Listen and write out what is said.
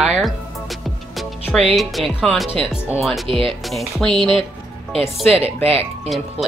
Tray and contents on it and clean it and set it back in place.